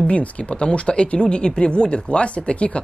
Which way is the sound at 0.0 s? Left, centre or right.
Left.